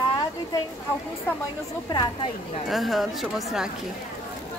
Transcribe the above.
E tem alguns tamanhos no prata ainda. Aham, deixa eu mostrar aqui.